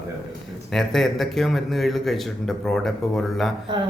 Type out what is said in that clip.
നേരത്തെ എന്തൊക്കെയോ മരുന്നുകൾ കഴിച്ചിട്ടുണ്ട്, പ്രോഡപ്പ് പോലുള്ള.